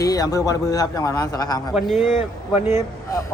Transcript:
ที่อำเภอบรบือครับจังหวัดมหาสารคามครับ วันนี้